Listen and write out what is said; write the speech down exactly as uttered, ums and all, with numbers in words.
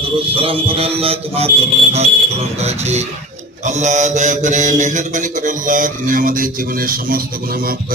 সালাম করে আল্লাহ তোমার দরবারে হাত উত্তোলন করেছি। আল্লাহ, দয়া করে মেহেরবানি করে আল্লাহ, তুমি আমাদের জীবনের সমস্ত গুনাহ মাফ করে।